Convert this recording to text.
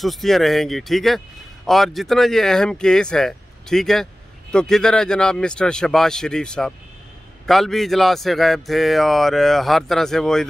सुस्तियाँ रहेंगी, ठीक है। और जितना ये अहम केस है, ठीक है, तो किधर है जनाब मिस्टर शहबाज शरीफ साहब? कल भी इजलास से गायब थे और हर तरह से वो।